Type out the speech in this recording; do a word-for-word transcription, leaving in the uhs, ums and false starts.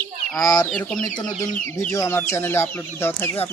আর এরকম নিত্য নতুন ভিডিও আমার চ্যানেলে আপলোড দেওয়া থাকবে।